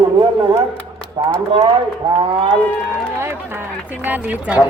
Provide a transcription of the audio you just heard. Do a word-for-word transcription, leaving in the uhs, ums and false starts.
เงินนะครับสามร้อยผ่าน สามร้อยผ่านทีมงานดีใจ